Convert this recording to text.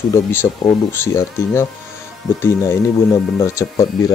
Sudah bisa produksi, artinya betina ini benar-benar cepat.